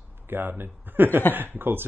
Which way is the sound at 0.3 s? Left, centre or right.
Right.